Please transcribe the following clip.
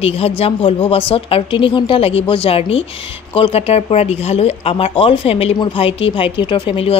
দীঘাত যাম ভলভ' বাছত আৰু 3 ঘণ্টা লাগিব জাৰ্ণি কলকাতাৰ পৰা দীঘালৈ। আমাৰ অল ফেমিলি, মোৰ ভাইটি, ভাইটিহঁতৰ ফেমিলিও।